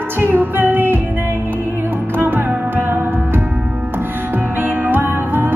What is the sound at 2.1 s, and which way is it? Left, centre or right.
Music, right.